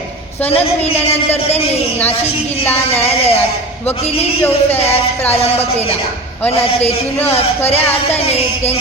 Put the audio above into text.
सनद मिळाल्यानंतर त्यांनी नाशिक जिल्हा न्यायालयात वकिली व्यवसायास प्रारंभ केला आणि तेथूनच खऱ्या अर्थाने.